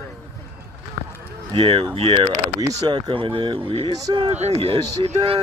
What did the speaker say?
Yeah, we saw her coming in. We saw her. Yes, she does.